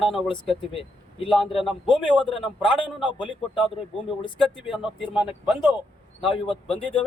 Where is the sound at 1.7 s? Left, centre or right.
Centre.